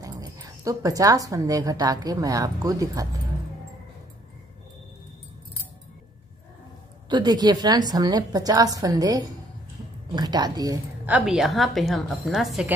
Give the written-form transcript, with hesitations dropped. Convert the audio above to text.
देंगे। तो 50 फंदे घटा के मैं आपको दिखाती हूँ। तो देखिए फ्रेंड्स, हमने 50 फंदे घटा दिए। अब यहाँ पे हम अपना सेकंड